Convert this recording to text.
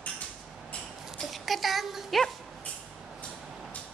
Yep.